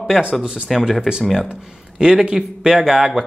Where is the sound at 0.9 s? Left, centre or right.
Centre.